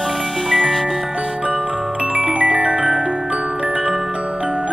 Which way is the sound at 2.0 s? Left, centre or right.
Right.